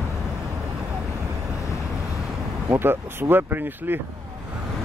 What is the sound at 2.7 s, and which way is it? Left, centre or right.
Speech, right.